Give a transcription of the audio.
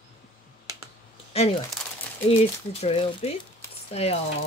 Anyway, here's the drill bits. They are